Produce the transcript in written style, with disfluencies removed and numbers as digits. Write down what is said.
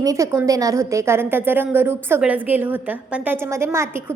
मी फेकून देणार होते, कारण त्याचं रंगरूप सगळंच गेलं होतं, पण त्याच्यामध्ये माती खूप.